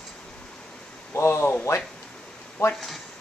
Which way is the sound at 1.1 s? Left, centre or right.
Left.